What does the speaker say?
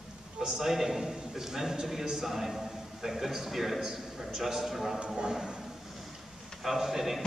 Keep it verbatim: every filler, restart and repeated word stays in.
The sighting is meant to be a sign that good spirits are just around the corner. How fitting.